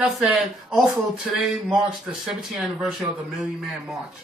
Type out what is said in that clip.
I said, also today marks the 17th anniversary of the Million Man March.